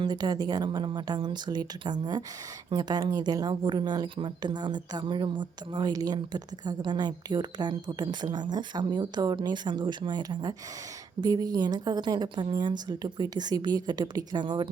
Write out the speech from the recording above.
வந்துட்டு அதிகாரம் பண்ண மாட்டாங்கன்னு சொல்லிட்டு இருக்காங்க. இங்கே பாருங்கள், இதெல்லாம் ஒரு நாளைக்கு மட்டும்தான். அந்த தமிழை மொத்தமாக வெளியே அனுப்புறதுக்காக தான் நான் இப்படி ஒரு பிளான் போட்டேன்னு சொன்னாங்க. சம்யுக்தா உடனே சந்தோஷமாயிடுறாங்க. பேபி எனக்காக தான் இதை பண்ணியான்னு சொல்லிட்டு போயிட்டு சிபியை கண்டுபிடிக்கிறாங்க.